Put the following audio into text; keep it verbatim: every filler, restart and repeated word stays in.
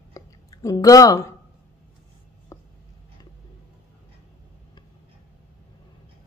ग।